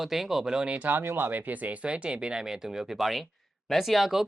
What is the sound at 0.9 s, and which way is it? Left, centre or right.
Speech, right.